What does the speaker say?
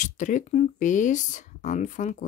Stricken bis Anfang.